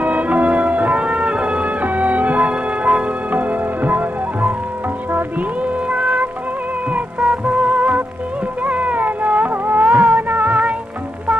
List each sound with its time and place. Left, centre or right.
0.0 s music: right
5.9 s music: right
7.2 s music: right
8.6 s a sound: right
9.8 s music: centre